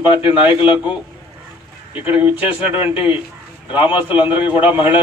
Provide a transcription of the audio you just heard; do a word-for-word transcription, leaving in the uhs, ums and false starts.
Party నాయకులకు, ఇక్కడికి విచ్చేసినటువంటి గ్రామస్తులందరికీ కూడా, మహిళా.